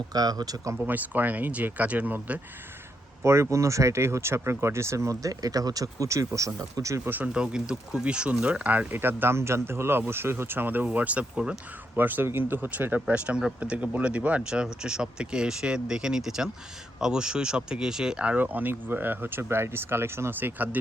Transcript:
হচ্ছে কম্প্রোমাইজ করে নাই যে কাজের মধ্যে। পরিপূর্ণ শাড়িটাই হচ্ছে আপনার গর্জেসের মধ্যে। এটা হচ্ছে কুচির পোষণটা, কুচির পোষণটাও কিন্তু খুবই সুন্দর। আর এটার দাম জানতে হলে অবশ্যই হচ্ছে আমাদের হোয়াটসঅ্যাপ করবেন। হোয়াটসঅ্যাপে কিন্তু হচ্ছে এটার প্রাইসটা আমরা আপনাদেরকে বলে দিব। আর যারা হচ্ছে সব থেকে এসে দেখে নিতে চান, অবশ্যই সব থেকে এসে আরও অনেক হচ্ছে ভ্যারাইটিস কালেকশন আছে এই খাদ্য।